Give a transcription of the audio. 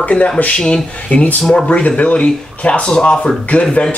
Working that machine, you need some more breathability. Cassell's offered good